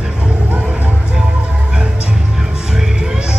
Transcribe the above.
That in your face.